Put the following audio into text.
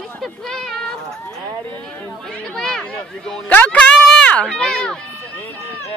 Mr. Brown. Addie and Mr. Brown. Go, Kyle!